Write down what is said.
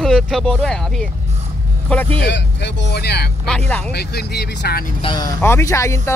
คือเทอร์โบด้วยเหรอพี่ คนละที่ เทอร์โบเนี่ย มาทีหลัง ไปขึ้นที่พี่ชาญอินเตอร์ อ๋อพี่ชายอินเตอร์